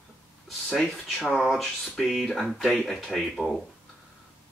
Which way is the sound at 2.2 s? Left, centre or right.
Centre.